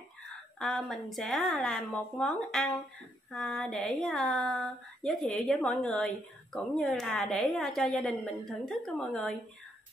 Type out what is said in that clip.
Mình sẽ làm một món ăn để giới thiệu với mọi người, cũng như là để cho gia đình mình thưởng thức của mọi người.